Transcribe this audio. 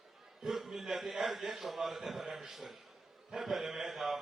Türk milleti er geç onları tepelemiştir. Tepelemeye devam.